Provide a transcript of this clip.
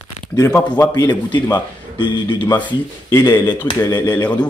De ne pas pouvoir payer les goûters de ma fille et les trucs, les rendez-vous.